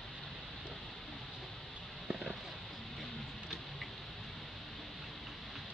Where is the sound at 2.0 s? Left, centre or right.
Centre.